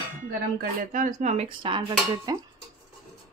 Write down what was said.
गरम कर लेते हैं और इसमें हम एक स्टैंड रख देते हैं।